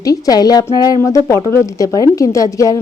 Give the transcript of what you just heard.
চাইলে আপনারা এর মধ্যে পটলও দিতে পারেন, কিন্তু আজকে আর